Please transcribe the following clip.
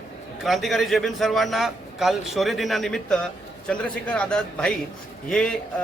क्रांतिकारी जय भीम सर्वांना. काल शौर्य दिनानिमित्त चंद्रशेखर आझाद भाई हे.